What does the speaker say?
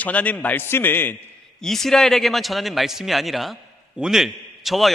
전하는 말씀은 이스라엘에게만 전하는 말씀이 아니라 오늘 저와